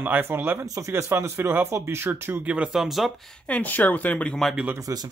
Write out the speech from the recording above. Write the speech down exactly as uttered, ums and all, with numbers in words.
On the iPhone eleven. So if you guys found this video helpful, be sure to give it a thumbs up and share with anybody who might be looking for this information.